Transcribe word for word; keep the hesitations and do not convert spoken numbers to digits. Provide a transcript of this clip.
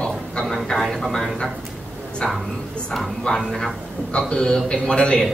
ออกกำลังกายนะประมาณสัก สาม สามวันนะครับ ก็คือเป็น moderate.